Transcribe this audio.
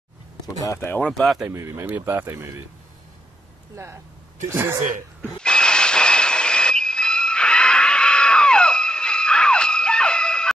It's my birthday. I want a birthday movie. Maybe a birthday movie. No. This is it.